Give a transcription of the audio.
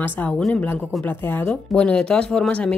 Más aún en blanco con plateado. Bueno, de todas formas, a mí